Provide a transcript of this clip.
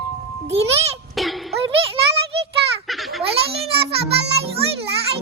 Dini! Uy, mi, nalagi ka! Walay lingaw sa balay, uy, laay.